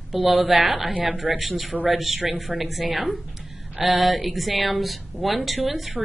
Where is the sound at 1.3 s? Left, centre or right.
Right.